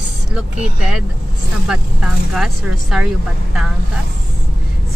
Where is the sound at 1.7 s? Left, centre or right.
Centre.